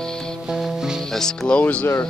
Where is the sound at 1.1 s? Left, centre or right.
Centre.